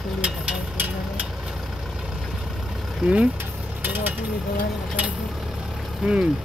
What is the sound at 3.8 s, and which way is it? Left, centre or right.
Vehicle, right.